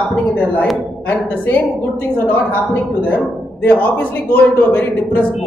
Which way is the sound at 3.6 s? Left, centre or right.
Left.